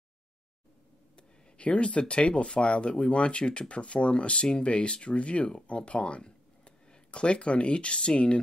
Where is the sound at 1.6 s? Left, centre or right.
Left.